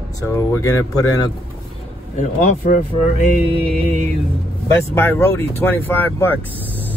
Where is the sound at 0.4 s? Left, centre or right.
Centre.